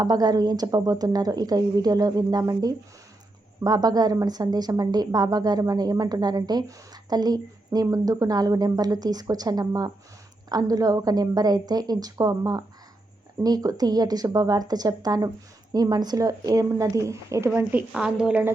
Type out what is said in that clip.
బాబాగారు ఏం చెప్పబోతున్నారో ఇక ఈ వీడియోలో విందామండి. బాబాగారు మన సందేశం అండి. బాబాగారు మన ఏమంటున్నారంటే, తల్లి నీ ముందుకు 4 నెంబర్లు తీసుకొచ్చానమ్మా. అందులో ఒక నెంబర్ అయితే ఎంచుకో అమ్మా. నీకు తీయటి శుభవార్త చెప్తాను. నీ మనసులో ఏమున్నది, ఎటువంటి ఆందోళన.